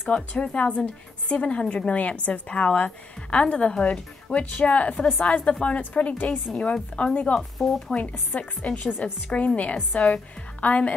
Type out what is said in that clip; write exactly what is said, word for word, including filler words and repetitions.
Got two thousand seven hundred milliamps of power under the hood, which uh, for the size of the phone, it's pretty decent. You've only got four point six inches of screen there, so I'm